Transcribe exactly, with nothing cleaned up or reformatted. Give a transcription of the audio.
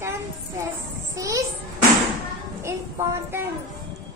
Is important.